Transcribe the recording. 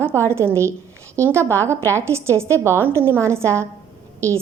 పాడుతుంది. ఇంకా బాగా ప్రాక్టీస్ చేస్తే బాగుంటుంది మానస. ఈ.